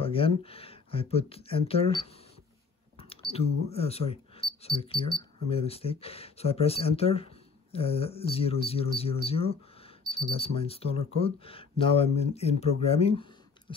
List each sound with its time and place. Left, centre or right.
0.0 s speech: centre
3.0 s speech: centre